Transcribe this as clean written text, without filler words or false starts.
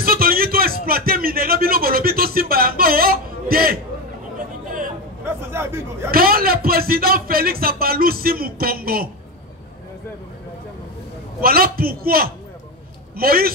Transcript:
Biso tolingi toexploite minerai, bino bolobi tosimba yango te. Quand le président Félix abalusi mokongo, voilà pourquoi Moïse.